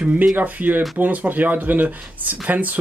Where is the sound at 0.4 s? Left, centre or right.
Right.